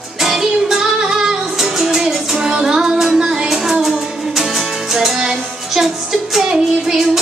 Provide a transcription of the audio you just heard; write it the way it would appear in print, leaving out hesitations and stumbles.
Many miles through this world all on my own, but I'm just a baby.